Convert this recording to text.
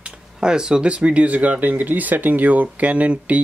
Hi, so this video is regarding resetting your Canon T.